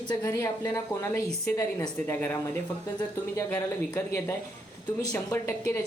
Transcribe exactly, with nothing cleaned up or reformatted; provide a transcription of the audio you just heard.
घर हे आपल्याला कोणाला हिस्सेदारी नसते त्या घरामध्ये. फक्त जर तुम्ही त्या घराला विकत घेताय तर तुम्ही शंभर टक्के.